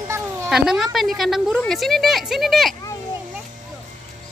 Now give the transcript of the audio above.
Kandang apa ini? Kandang burung ya? Sini, Dek. Sini, Dek.